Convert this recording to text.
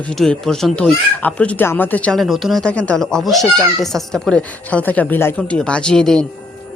Video এই পর্যন্তই। আপনি যদি আমাদের চ্যানেলে নতুন হয়ে থাকেন তাহলে অবশ্যই চ্যানেলটি সাবস্ক্রাইব করে সাথে থাকা বেল আইকনটি বাজিয়ে দিন।